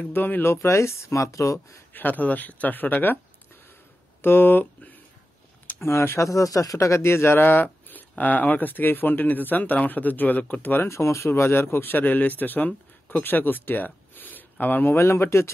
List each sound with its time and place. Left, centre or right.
0.1 s speech: left
0.5 s speech: left
2.0 s speech: left
4.2 s speech: left
5.8 s speech: left
10.9 s speech: left
15.0 s speech: left